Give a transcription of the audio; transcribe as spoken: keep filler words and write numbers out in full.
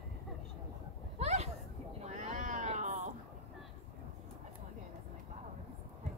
Wow. That's one thing I miss in my flowers.